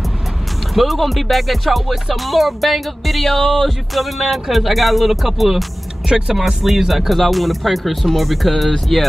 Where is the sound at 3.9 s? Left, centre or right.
Centre.